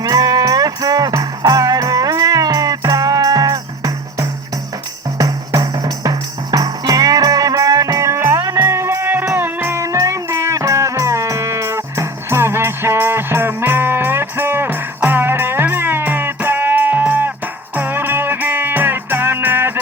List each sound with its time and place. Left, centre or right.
0.0 s music: right